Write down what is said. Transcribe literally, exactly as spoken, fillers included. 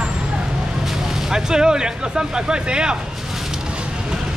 哎，最后两个三百块，谁要？